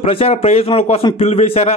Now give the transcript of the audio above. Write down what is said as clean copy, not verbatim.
ప్రచార ప్రయోజనాల కోసం పిల్ వేశారా?